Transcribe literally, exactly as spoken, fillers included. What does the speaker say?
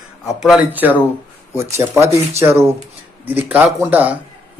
అప్పడాలు ఇచ్చారు, ఓ చపాతీ ఇచ్చారు. ఇది కాకుండా.